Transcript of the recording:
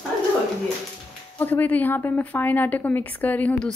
Okay भाई, तो यहाँ पे मैं फ़ाइन आटे को मिक्स कर रही हूँ।